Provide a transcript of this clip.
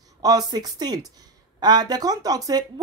or 16th. They come talk say.